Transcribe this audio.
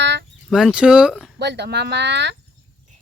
મનસુ. બોલ તો મામા.